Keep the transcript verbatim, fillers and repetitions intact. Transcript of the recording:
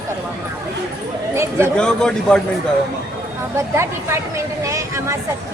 કરવામાં આવે છે ને જરૂર એટલે કયો કયો ડિપાર્ટમેન્ટ આવ્યો એમાં? અ, બધા ડિપાર્ટમેન્ટને આમાં.